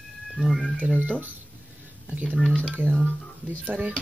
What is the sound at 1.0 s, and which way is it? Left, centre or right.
Speech, right.